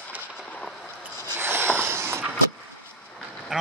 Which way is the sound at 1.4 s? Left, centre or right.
Right.